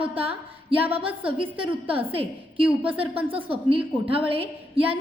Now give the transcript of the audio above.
होता. याबाबत सविस्तर वृत्त असे की उपसरपंच स्वप्नील कोठावळे यांनी.